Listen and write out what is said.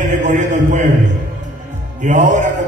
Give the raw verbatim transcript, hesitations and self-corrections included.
Recorriendo el pueblo. Y ahora.